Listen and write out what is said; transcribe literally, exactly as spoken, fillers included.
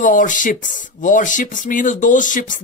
Warships. Warships means those ships.